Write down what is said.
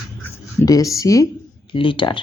Decilitre.